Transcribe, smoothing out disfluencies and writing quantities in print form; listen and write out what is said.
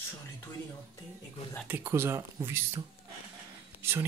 Sono le 2 di notte e guardate cosa ho visto. Ci sono.